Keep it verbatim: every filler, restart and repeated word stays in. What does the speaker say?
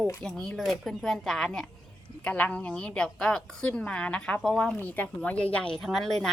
ลูกอย่างนี้เลยเพื่อนๆจ๋าเนี่ย กำลังอย่างนี้เดี๋ยวก็ขึ้นมานะคะ เพราะว่ามีแต่หัวใหญ่ๆทั้งนั้นเลยนะ